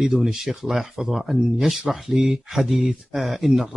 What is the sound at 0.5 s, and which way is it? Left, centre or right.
A man's voice, centre.